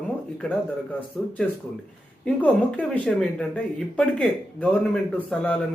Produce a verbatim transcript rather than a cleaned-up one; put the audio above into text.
ఇక్కడ దరఖాస్తు చేసుకోండి. ఇంకో ముఖ్య విషయం ఏంటంటే, ఇప్పటికే గవర్నమెంట్ స్థలాలను.